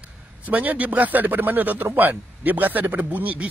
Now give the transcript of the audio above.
Sebenarnya dia berasal daripada mana, tuan-tuan puan? Dia berasal daripada bunyi.